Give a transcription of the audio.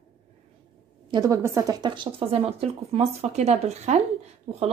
يا دوبك بس هتحتاج شطفه زي ما قلت لكم في مصفى كده بالخل وخلاص.